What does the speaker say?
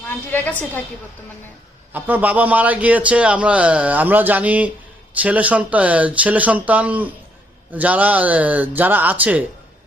আন্টির কাছে থাকি বর্তমানে। আপনার বাবা মারা গিয়েছে, আমরা আমরা জানি ছেলে সন্তান যারা যারা আছে।